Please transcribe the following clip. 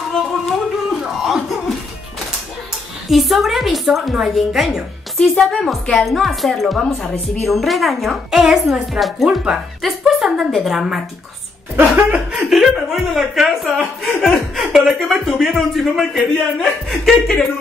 Y sobre aviso no hay engaño. Si sabemos que al no hacerlo vamos a recibir un regaño, es nuestra culpa. Después andan de dramáticos. Yo ya me voy de la casa. ¿Para qué me tuvieron si no me querían, eh? ¿Qué querían?